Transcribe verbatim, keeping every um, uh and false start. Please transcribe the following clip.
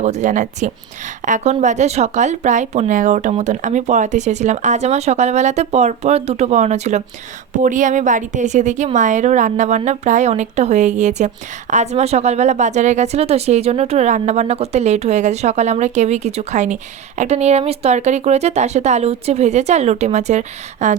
স্বাগত জানাচ্ছি। এখন বাজে সকাল প্রায় পৌনে এগারোটার মতন। আমি পড়াতে এসেছিলাম। আজ আমার সকালবেলাতে পরপর দুটো পড়ানো ছিল। পড়িয়ে আমি বাড়িতে এসে দেখি মায়েরও রান্নাবান্না প্রায় অনেকটা হয়ে গিয়েছে। আজ মা সকালবেলা বাজারে গেছিলো, তো সেই জন্য একটু রান্নাবান্না করতে লেট হয়ে গেছে। সকালে আমরা কেউই কিছু খাইনি। একটা নিরামিষ তরকারি করেছে, তার সাথে আলু উচ্ছে ভেজেছে আর লোটে মাছের।